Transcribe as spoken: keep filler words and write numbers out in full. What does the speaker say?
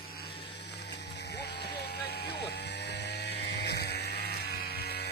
Может, он зайдет.